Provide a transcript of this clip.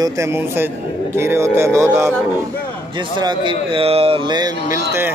होते हैं, मुंह से खीरे होते हैं, दो दांत, जिस तरह की लेन मिलते हैं।